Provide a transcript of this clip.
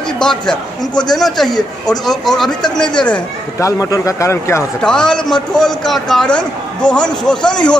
बात है, उनको देना चाहिए और अभी तक नहीं दे रहे हैं। तो टाल मटोल का कारण क्या हो सकता है? टाल मटोल का कारण दोहन शोषण ही हो।